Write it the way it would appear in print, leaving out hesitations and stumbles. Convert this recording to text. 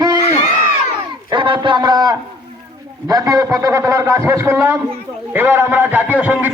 এইমাত্র আমরা জাতীয় পতাকা তোলার কাজ শেষ করলাম। এবার আমরা জাতীয় সঙ্গীত।